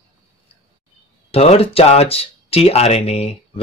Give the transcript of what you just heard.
Third charge tRNA.